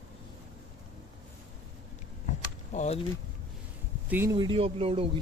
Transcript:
आज भी 3 video upload होगी।